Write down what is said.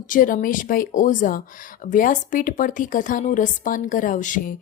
પૂજ્ય રમેશભાઈ ઓઝા વ્યાસપીઠ પરથી કથાનું રસપાન કરાવશે.